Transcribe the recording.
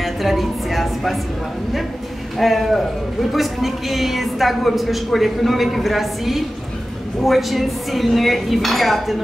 Традиция. Спасибо. Выпускники Стокгольмской школы экономики в России очень сильные и влиятельные.